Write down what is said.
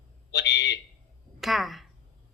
บ่ดี ค่ะ